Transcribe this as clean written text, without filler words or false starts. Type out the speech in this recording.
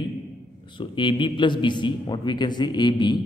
So AB plus BC, what we can say, AB.